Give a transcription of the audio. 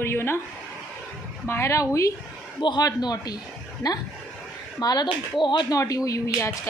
रही हो ना। माहिरा हुई बहुत नोटी ना, माला तो बहुत नोटी हुई हुई है आजकल।